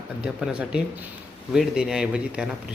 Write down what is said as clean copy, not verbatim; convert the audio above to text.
अध्यापनासाठी वेळ देण्याऐवजी त्यांना.